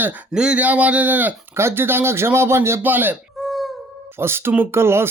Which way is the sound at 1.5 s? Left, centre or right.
Right.